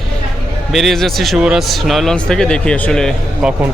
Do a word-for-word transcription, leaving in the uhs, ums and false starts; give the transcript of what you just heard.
বেরিয়ে যাচ্ছি শুভরাজ নয় লঞ্চ থেকে, দেখি আসলে কখন।